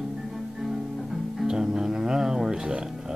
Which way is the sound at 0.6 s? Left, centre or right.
Centre.